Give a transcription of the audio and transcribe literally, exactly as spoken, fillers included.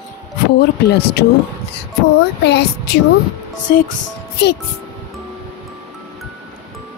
Four plus two. Four plus two. Six. Six.